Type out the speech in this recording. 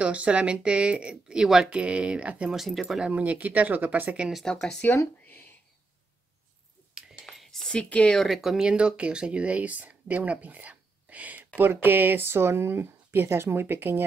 Solamente igual que hacemos siempre con las muñequitas, lo que pasa que en esta ocasión sí que os recomiendo que os ayudéis de una pinza, porque son piezas muy pequeñas.